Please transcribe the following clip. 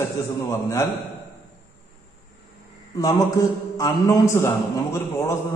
Structures എന്ന് പറഞ്ഞാൽ നമുക്ക് അൺനോൺസ് കാണും. നമുക്കൊരു പ്രോബ്ലം.